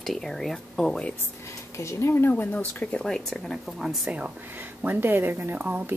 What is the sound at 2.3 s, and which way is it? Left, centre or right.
Speech, left.